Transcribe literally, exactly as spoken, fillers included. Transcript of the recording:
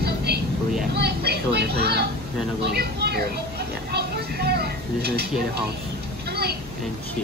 So yeah, so that's why we are not, we are not going. So yeah, so just gonna sit at the house and chill.